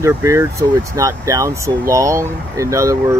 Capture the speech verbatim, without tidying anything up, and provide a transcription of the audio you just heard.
Their beard so it's not down so long. In other words,